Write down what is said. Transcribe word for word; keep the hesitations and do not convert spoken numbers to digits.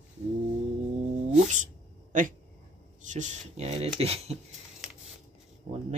Oops. Ay, sus, nga ini. One.